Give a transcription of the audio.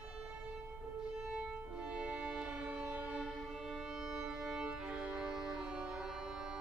(no speech)